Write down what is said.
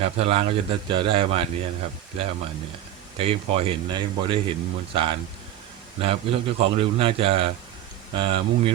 ครับถ้าล้างก็จะได้ประมาณนี้นะครับ ได้ประมาณนี้แต่ยังพอเห็นนะยังพอได้เห็นมวลสาร นะครับเจ้าของเร็วน่าจะ มุ่งเน้น